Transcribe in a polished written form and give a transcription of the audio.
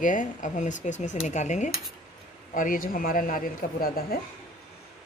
गया है। अब हम इसको इसमें से निकालेंगे और ये जो हमारा नारियल का बुरादा है।